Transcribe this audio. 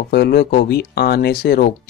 Buffalo को भी आने से रोकती।